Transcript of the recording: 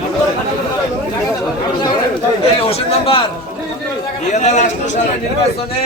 এই হোসেন মেম্বার 2008 সালের নির্বাচনে।